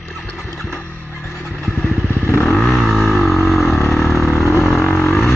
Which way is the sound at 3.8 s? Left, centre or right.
Left.